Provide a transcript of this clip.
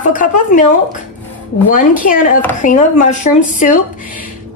A cup of milk, 1 can of cream of mushroom soup.